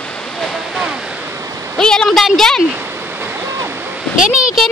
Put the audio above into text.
Uy, alang daan dyan. Keni, keni.